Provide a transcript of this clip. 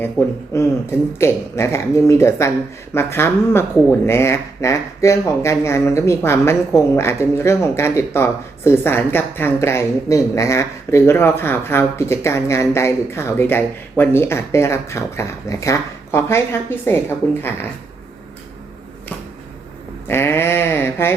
คุณฉันเก่งนะแถมยังมีThe Sun มาค้ำมาคูณนะฮะนะเรื่องของการงานมันก็มีความมั่นคง อาจจะมีเรื่องของการติดต่อสื่อสารกับทางไกลนิดหนึ่งนะฮะหรือรอข่าวข่าวกิจการงานใดหรือข่าวใด ๆ วันนี้อาจได้รับข่าวคราวนะคะ ขอไพ่ทักพิเศษค่ะคุณขา ไพ่